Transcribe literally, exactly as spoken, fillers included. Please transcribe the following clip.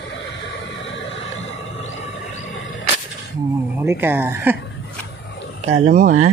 Hmm, huli ka. Kala mo ha.